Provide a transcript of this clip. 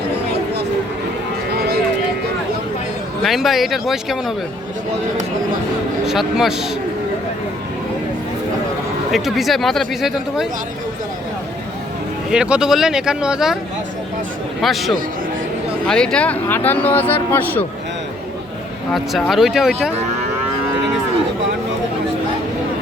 নাইম ভাই, এটার বয়স কেমন হবে? 7 মাস। একটু পিছায়, মাথাটা পিছাই দেন তো ভাই। এটা কত বললেন? 51,500। আর এটা 58,500। আচ্ছা, আর ওইটা?